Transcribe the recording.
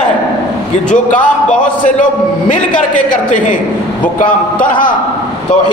है कि जो काम बहुत से लोग मिल करके करते हैं वो काम तन्हा।